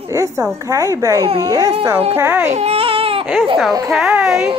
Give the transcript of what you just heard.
It's okay, baby. It's okay. It's okay.